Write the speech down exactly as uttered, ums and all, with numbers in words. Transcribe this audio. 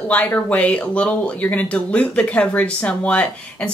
Lighter weight, a little, you're gonna dilute the coverage somewhat, and